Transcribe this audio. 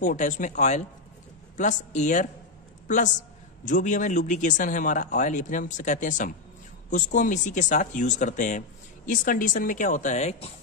Port है उसमें oil plus air plus जो भी हमें लुब्रिकेशन है हमारा ऑयल या फिर हम कहते हैं सम, उसको हम इसी के साथ यूज करते हैं। इस कंडीशन में क्या होता है?